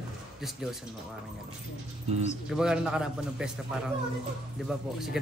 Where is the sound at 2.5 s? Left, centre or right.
Centre.